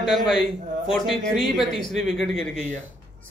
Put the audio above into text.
भाई 43 पे तीसरी विकेट गिर गई है।